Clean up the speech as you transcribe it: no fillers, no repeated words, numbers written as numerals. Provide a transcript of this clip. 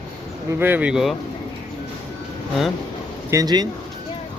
Where we go? Huh? Tianjin?